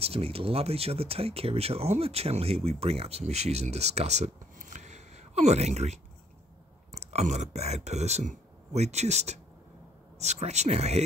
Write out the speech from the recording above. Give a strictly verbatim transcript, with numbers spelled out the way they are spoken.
To me, love each other, take care of each other. On the channel here, we bring up some issues and discuss it. I'm not angry. I'm not a bad person. We're just scratching our heads.